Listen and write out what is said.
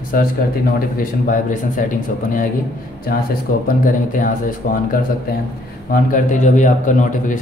Search करते notification vibration settings open आएगी, जहाँ से इसको ओपन करेंगे तो यहाँ से इसको ऑन कर सकते हैं। ऑन करते जो भी आपका नोटिफिकेशन।